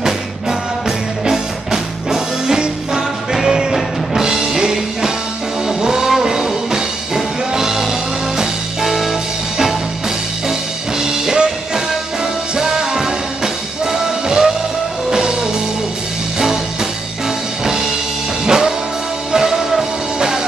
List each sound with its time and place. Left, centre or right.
0.0 s music: centre
18.4 s music: centre